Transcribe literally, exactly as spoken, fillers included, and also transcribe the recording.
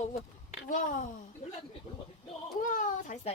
우와, 우와. 우와, 잘했어요.